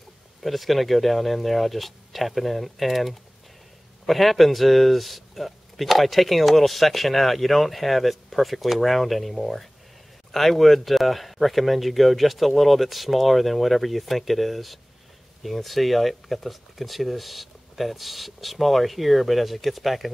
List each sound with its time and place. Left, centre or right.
0.4 s a man's voice: centre